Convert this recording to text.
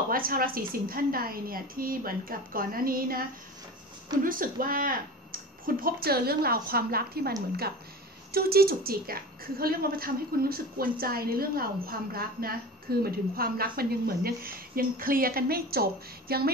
ว่าชาวราศีสิงห์ท่านใดเนี่ยที่เหมือนกับก่อนหน้านี้นะ คุณรู้สึกว่า คุณพบเจอเรื่องราวความรักที่มันเหมือนกับจู้จี้จุกจิกอะ่ะคือเขาเรียกว่ามันทำให้คุณรู้สึกกวนใจในเรื่องราวของความรักนะคือหมายถึงความรักมันยังเหมือนยังเคลียร์กันไม่จบยังไม่